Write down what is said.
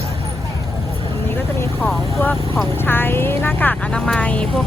ตรงนี้ก็จะมีของพวกของใช้หน้ากากอนามัยพวก